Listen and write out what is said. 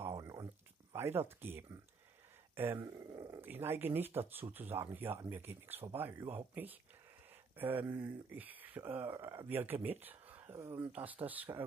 Und weitergeben. Ich neige nicht dazu zu sagen, hier an mir geht nichts vorbei, überhaupt nicht. Ich wirke mit, dass das